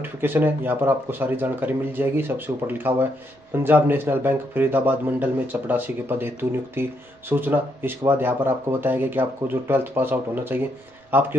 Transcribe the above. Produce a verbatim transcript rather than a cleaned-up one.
Notification है, यहाँ पर आपको सारी जानकारी मिल जाएगी। सबसे ऊपर लिखा हुआ है पंजाब नेशनल बैंक फरीदाबाद मंडल में चपरासी के पद हेतु नियुक्ति सूचना। इसके बाद यहाँ पर आपको बताया गया कि आपको जो twelfth pass out होना चाहिए, आपकी।